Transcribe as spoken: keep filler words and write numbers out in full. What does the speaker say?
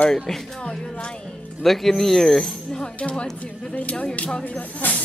No, you're lying. Look in here. No, I don't want to, because I know you're probably not.